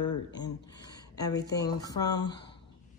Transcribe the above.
And everything from.